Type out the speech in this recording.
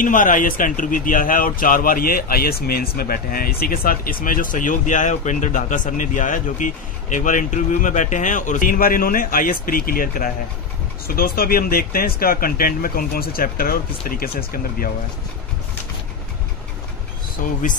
3 बार IAS का interview दिया है और 4 बार ये आईएएस मेंस में बैठे हैं। इसी के साथ इसमें जो सहयोग दिया है उपेंद्र ढाका सर ने दिया है, जो कि एक बार इंटरव्यू में बैठे हैं और 3 बार इन्होंने IAS pre clear कराया है। सो दोस्तों अभी हम देखते हैं इसका कंटेंट में कौन कौन से चैप्टर है और किस तरीके से इसके अंदर दिया हुआ है। सो।